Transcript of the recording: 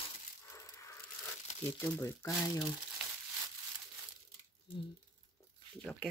이게 또 뭘까요? 몇 개.